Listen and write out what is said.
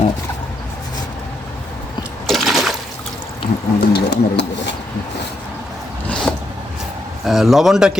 লবণটা।